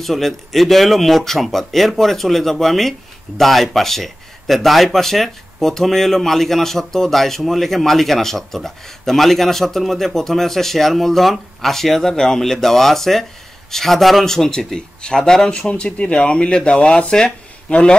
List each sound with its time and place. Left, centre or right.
0.0 s speech: centre